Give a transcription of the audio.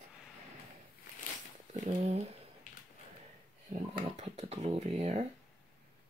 Little, and I'm gonna put the glue there.